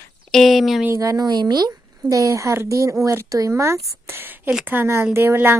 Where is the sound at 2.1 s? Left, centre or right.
Right.